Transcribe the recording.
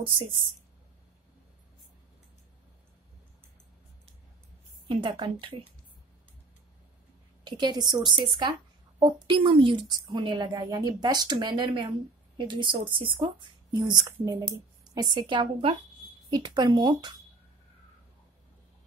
In the country. ठीक है, resources का ऑप्टिमम यूज होने लगा, यानी बेस्ट मैनर में हम रिसोर्सेज को यूज करने लगे। इससे क्या होगा, it promote.